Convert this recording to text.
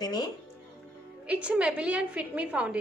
It's a Maybelline Fit Me foundation.